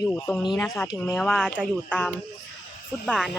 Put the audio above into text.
อยู่ตรงนี้นะคะ ถึงแม้ว่าจะอยู่ตาม ฟุตบาท